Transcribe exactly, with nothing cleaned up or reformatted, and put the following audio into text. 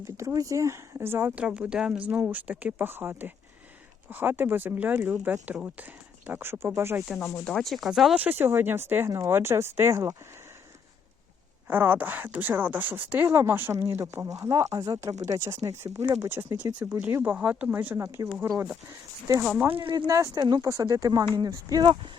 Друзі, завтра будемо знову ж таки пахати. Пахати, бо земля любить труд. Так що побажайте нам удачі. Казала, що сьогодні встигну, отже, встигла. Рада, дуже рада, що встигла. Маша мені допомогла, а завтра буде часник, цибуля, бо часників, цибулів багато, майже на півгорода. Встигла мамі віднести, ну, посадити мамі не вспіла.